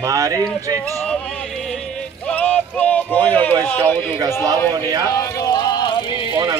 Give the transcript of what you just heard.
Marinčić, Konjogojska udruga Slavonija, ona.